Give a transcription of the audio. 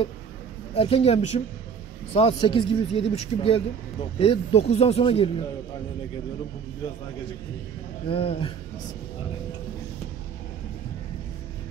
Erken gelmişim. Saat 8 gibi, 7.30 gibi geldim. Dedi 9'dan sonra geliyor. Evet, aynen öyle geliyorum. Bugün biraz daha geciktim. He.